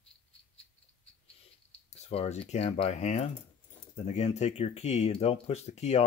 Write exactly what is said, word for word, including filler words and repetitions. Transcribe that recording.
As far as you can by hand. Then again, take your key and don't push the key all.